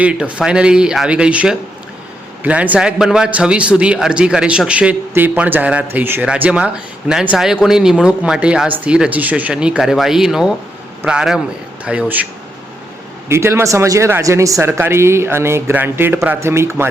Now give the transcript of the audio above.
Finally આવી ગઈ છે. જ્ઞાન સહાયક બનવા 26 સુધી અરજી કરી શકશે તે પણ જાહેરાત થઈ છે. રાજ્યમાં જ્ઞાન સહાયકોની નિમણૂક માટે આજથી રજિસ્ટ્રેશનની કાર્યવાહીનો પ્રારંભ થયો છે. ડિટેલમાં સમજીએ, રાજ્યની સરકારી અને ગ્રાન્ટેડ પ્રાથમિક.